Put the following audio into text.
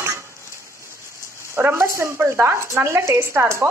ரொம்ப சிம்பிள் தான், நல்ல டேஸ்ட்டாக இருக்கும்.